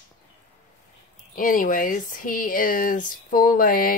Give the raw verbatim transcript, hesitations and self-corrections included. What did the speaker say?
Anyways, he is full leg.